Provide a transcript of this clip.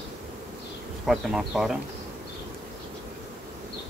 Scoatem afară.